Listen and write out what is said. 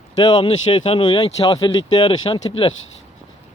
Devamlı şeytana uyan, kafirlikte yarışan tipler.